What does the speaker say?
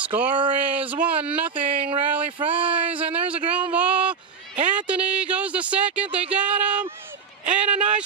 Score is 1-0, Rally Fries, and there's a ground ball. Anthony goes to second. They got him. And a nice